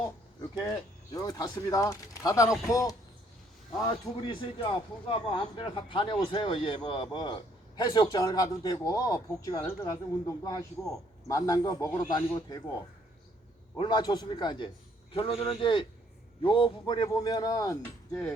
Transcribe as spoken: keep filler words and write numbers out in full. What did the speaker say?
이렇게 여기 닫습니다. 닫아놓고 아, 두 분이서 이제 부가 뭐 아무데나 가- 다녀오세요. 예, 뭐, 뭐 해수욕장을 가도 되고 복지관에 가서 운동도 하시고 만난 거 먹으러 다니고 되고 얼마나 좋습니까? 이제 결론으로 이제 요 부분에 보면은 이제.